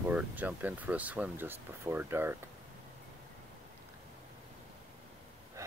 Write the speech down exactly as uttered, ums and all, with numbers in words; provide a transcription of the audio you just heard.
Jump in for a swim just before dark.